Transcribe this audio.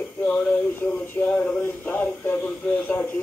ഈശോ മിശിഹായുടെ പുനരുത്ഥാനത്തെക്കുറിച്ച് സാക്ഷി.